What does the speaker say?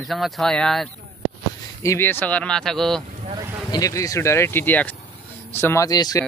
हामीसँग छ यहाँ इबिएस सगरमाथाको इलेक्ट्रिक स्कुटर है, टिटिएक्स। सो म चाहिँ यसको।